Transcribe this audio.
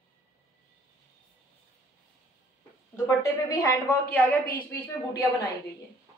दुपट्टे पे भी हैंड वर्क किया गया, बीच बीच में बूटियां बनाई गई है।